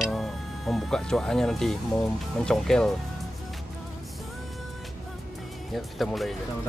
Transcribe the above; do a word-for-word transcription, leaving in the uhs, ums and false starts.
Membuka coakannya nanti, mau mencongkel. Yuk kita mulai aja.